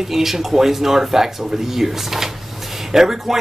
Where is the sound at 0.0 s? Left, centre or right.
Centre.